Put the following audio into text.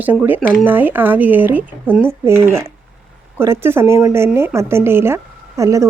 കൂടി നന്നായി ആവി കയറി ഒന്ന് വേവുക. കുറച്ച് സമയം കൊണ്ട് തന്നെ മത്തന്റെ ഇല നല്ലതുപോലെ.